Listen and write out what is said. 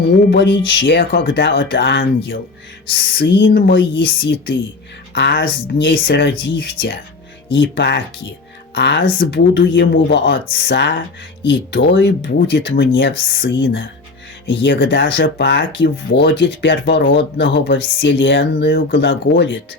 Убо рече когда от ангел: Сын мой еси ты, аз днесь родих тя, и паки: аз буду ему во Отца, и той будет мне в Сына. Егда же паки вводит первороднаго во вселенную, глаголет: